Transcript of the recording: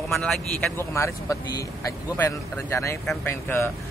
Kemana lagi? Kan gue kemarin sempet gue pengen rencananya kan pengen ke